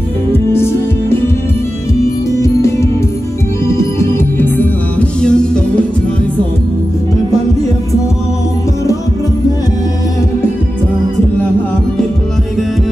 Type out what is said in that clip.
สายันตะวันชายส่งแม่ปันเรียบทองมารับรักแท้ จากที่ลากินไกลแด